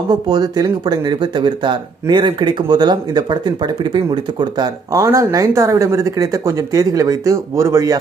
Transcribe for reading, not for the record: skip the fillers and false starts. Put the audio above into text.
அவ்வப்போது தெலுங்கு படங்கள் நடிப்பை தவிர்த்தார். நேரம் கிடைக்கும் போதெல்லாம் இந்த படத்தின் படப்பிடிப்பை முடித்துக் கொடுத்தார். ஆனால் நயன்தாராவிடமிருந்து கிடைத்த கொஞ்சம் தேதிகளை வைத்து ஒரு வழியாக